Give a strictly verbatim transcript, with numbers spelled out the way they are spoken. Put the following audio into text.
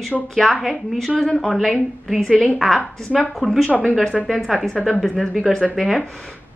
Meesho क्या है? Meesho is an online reselling app जिसमें आप खुद भी शॉपिंग कर सकते हैं, साथ ही साथ आप बिजनेस भी कर सकते हैं।